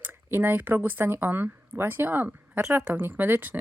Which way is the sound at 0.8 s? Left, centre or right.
Right.